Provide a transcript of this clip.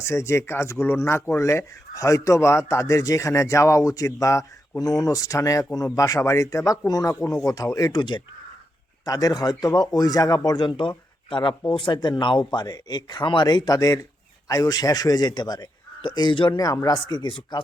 যে কাজগুলো না করলে হয়তোবা তাদের যেখানে যাওয়া উচিত বা কোনো অনুষ্ঠানে, কোনো বাসা বাড়িতে বা কোনো না কোনো কোথাও A to Z, তাদের হয়তোবা ওই জায়গা পর্যন্ত তারা পৌঁছাইতে নাও পারে, এই খামারেই তাদের আয়ু শেষ হয়ে যেতে পারে। তো এই জন্যে আমরা আজকে কিছু কাজ।